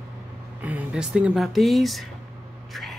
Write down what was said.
Best thing about these, trash.